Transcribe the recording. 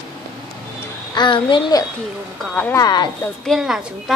Nguyên liệu thì gồm có là đầu tiên là chúng ta.